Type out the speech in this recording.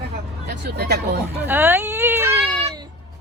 จากสุด จาก เอ้ย